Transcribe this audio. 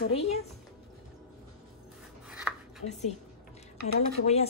Orillas. Así. Ahora lo que voy a